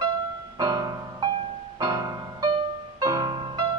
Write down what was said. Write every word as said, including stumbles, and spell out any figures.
(no speech)